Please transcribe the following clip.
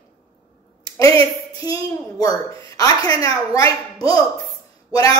It is teamwork. I cannot write books without